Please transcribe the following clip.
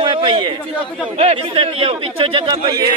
پئی ہے۔ پچھوں جگہ پئی ہے۔